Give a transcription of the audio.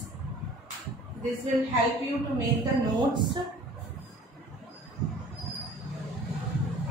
This will help you to make the notes.